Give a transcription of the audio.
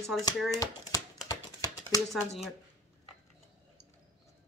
Holy Spirit. For your sons and your...